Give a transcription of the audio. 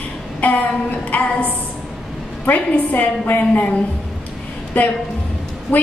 As Brittany said, when we